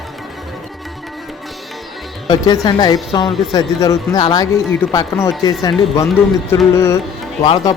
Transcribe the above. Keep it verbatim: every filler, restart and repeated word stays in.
వచ్చేసండి అయ్యప్ప స్వాములకి సద్ది జరుగుతుంది. అలాగే ఇటు పక్కన వచ్చేసండి బంధుమిత్రులు వాళ్ళతో.